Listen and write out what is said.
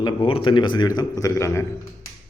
நல்லா போர் தண்ணி வசதி தான் கொடுத்துருக்குறாங்க.